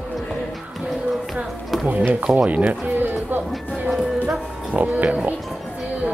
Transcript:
すごいね、かわいいね。ロッペンも。